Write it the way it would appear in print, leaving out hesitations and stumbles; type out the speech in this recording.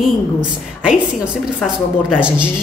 Domingos, aí sim eu sempre faço uma abordagem de